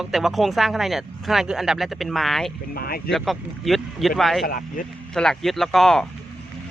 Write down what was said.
แต่ว่าโครงสร้างข้างในเนี่ยข้างในคืออันดับแรกจะเป็นไม้ เป็นไม้ แล้วก็ยึดไว้ สลักยึด สลักยึดแล้วก็